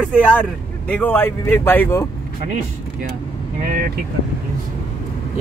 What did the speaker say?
से यार देखो भाई विवेक भाई को। अनीश क्या मेरे ठीक कर दे प्लीज।